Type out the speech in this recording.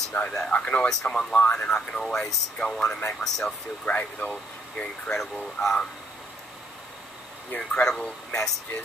To know that I can always come online and I can always go on and make myself feel great with all your incredible messages.